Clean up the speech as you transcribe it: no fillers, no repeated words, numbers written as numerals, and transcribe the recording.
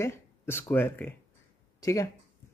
Square के, ठीक है।